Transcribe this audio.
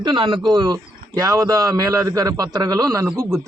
ನನಗೂ ಯಾವುದ ಮೇಲಾಧಿಕಾರಿ ಪತ್ರಗಳು ನನಗೂ ಗೊತ್ತು.